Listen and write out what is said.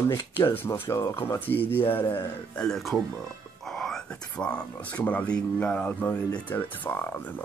Nyckel så man ska komma tidigare eller komma, jag vet fan, så ska man ha vingar och allt möjligt, jag vet fan hur man.